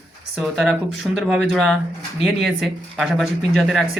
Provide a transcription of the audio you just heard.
So তারা খুব সুন্দরভাবে জোড়া নিয়ে নিয়েছে, পাশাপাশি পিঞ্জাতে রাখছে।